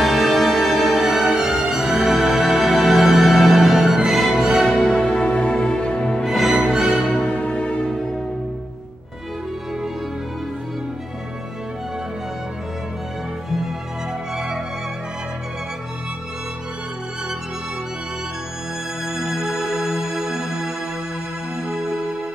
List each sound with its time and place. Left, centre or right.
0.0 s music: centre
4.7 s music: centre
6.2 s music: centre
7.1 s music: left
19.0 s music: centre